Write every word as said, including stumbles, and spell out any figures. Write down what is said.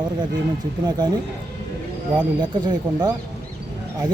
చేయమని చెప్పినా కానీ వాళ్ళు లెక్క చేయకుండా. అదే.